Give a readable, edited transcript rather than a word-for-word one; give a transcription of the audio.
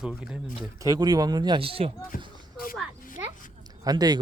돌긴 했는데 개구리 왕눈이 아시죠? 안 돼? 안돼 이거.